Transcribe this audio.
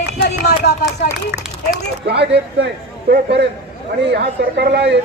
शेतकरी मायबापासाठी एवढी. जाग येत नाही तोपर्यंत आणि ह्या सरकारला.